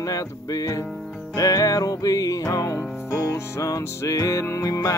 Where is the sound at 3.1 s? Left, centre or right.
Left.